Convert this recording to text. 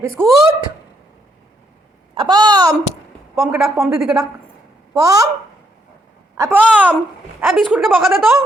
Biscuit, পম, পমকে ডাক, পম দিদিকে ডাক, পম, পম, বিস্কুটকে বকা দে তো।